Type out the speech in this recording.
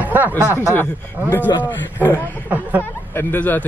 እንደዛ።